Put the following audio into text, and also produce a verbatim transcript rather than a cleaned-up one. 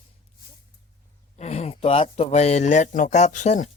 તો આજ તો ભાઈ લેટનો કાપ છે ને.